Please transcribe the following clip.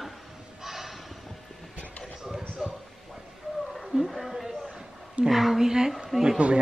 You know what we had? Look what we